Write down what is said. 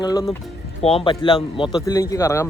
സ്ഥലങ്ങളിലൊന്നും പോകാൻ പറ്റില്ല, മൊത്തത്തിൽ എനിക്ക് കറങ്ങാൻ.